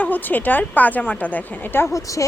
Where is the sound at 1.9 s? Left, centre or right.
Left.